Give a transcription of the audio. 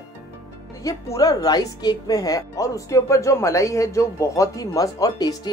तो ये पूरा राइस केक में है और उसके ऊपर जो मलाई है जो बहुत ही मस्त और टेस्टी।